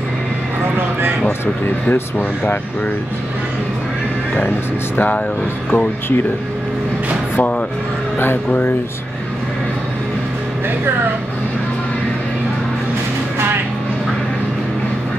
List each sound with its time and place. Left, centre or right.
1.9 s speech: left
4.9 s speech: left